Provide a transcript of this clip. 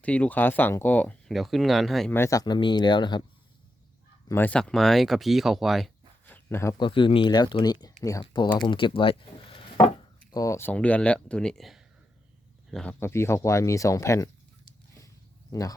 ที่ลูกค้าสั่งก็เดี๋ยวขึ้นงานให้ไม้สักนะมีแล้วนะครับ ไม้สักไม้กระพี้เขาควาย นะครับ ก็คือมีแล้วตัวนี้นี่ครับเพราะว่าผมเก็บไว้ ก็2 เดือนแล้วตัวนี้ นะครับกระพี้เขาควายมี2แผ่น นะ